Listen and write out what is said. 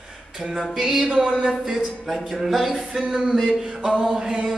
Can I be the one that fits like your life in the mid? All hands.